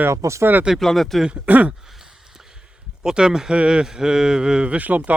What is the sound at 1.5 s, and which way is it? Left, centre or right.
Speech, right.